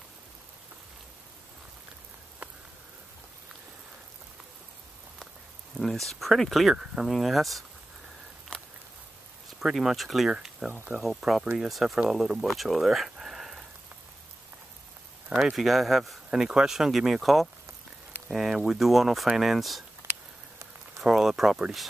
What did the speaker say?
And it's pretty clear. I mean, it's pretty much clear, the whole property, except for the little bush over there. All right, if you guys have any question, give me a call. And we do owner finance for all the properties.